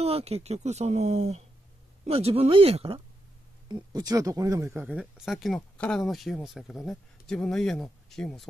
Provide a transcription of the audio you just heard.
は結局まあ自分の家やから、うちはどこにでも行くわけで、さっきの体の比喩もそうやけどね、自分の家の比喩もそう。